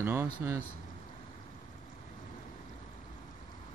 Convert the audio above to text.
No, eso es.